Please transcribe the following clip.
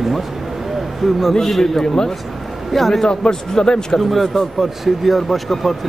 Duyumlardan Ne gibi şey duyumlar? yapılmaz. Yani Cumhuriyet Halk Partisi sürpriz aday mı çıkartıyor? Cumhuriyet Halk Partisi, diğer başka partiler.